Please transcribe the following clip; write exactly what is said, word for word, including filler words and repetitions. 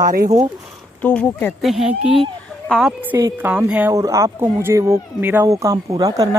रहे हो? तो वो कहते हैं कि आपसे एक काम है और आपको मुझे वो मेरा वो काम पूरा करना।